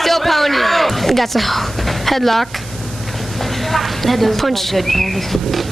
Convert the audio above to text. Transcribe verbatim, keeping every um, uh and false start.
Still pounding. Got a headlock. That does Punch. Good.